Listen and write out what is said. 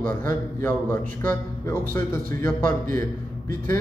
Her yavrular çıkar ve oksalit asidi yapar diye bir tez.